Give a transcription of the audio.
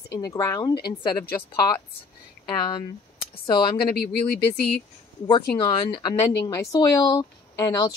in the ground instead of just pots. So I'm going to be really busy working on amending my soil, and I'll